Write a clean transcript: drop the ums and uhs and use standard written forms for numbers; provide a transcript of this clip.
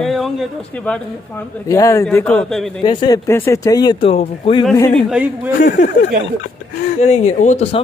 होंगे तो उसके बाद हमें यार देखो पैसे चाहिए तो कोई गरीब हुए करेंगे वो तो।